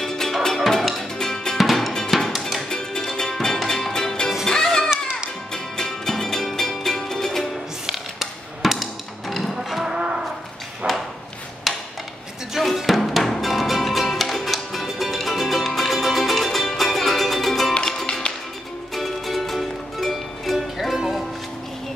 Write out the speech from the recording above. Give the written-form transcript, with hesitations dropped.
Get the juice. Careful.